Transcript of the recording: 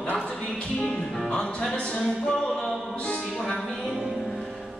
Not to be keen on tennis and polo, see what I mean?